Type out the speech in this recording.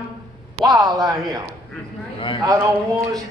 while I am. I don't want to